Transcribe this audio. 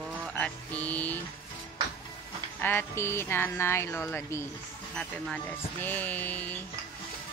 Ate, Nanay, Lola D. Happy Mother's Day.